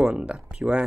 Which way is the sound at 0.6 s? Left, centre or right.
Centre.